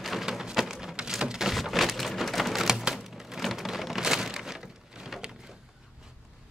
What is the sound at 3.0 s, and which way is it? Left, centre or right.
Rain, centre.